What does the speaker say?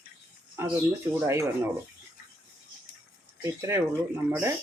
അതൊന്ന് ചൂടായി വന്നോളും. ഇത്രയേ ഉള്ളൂ നമ്മുടെ.